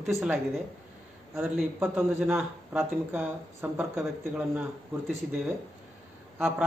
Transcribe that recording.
ಗುರುತಿಸಲಾಗಿದೆ. ಅದರಲ್ಲಿ 21 ಜನ ಪ್ರಾಥಮಿಕ ಸಂಪರ್ಕ ವ್ಯಕ್ತಿಗಳನ್ನು ಗುರುತಿಸಿದ್ದೇವೆ. ಆ.